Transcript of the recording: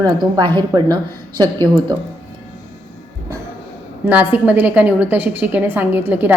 बाहेर पडणं शक्य होतं. नाशिकमधील एका निवृत्त शिक्षिकेने सांगितलं की.